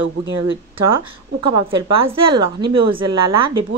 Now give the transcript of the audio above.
Ou gen tan, ou kapab fè l pa Zelle. Nimewo Zelle la la, depi.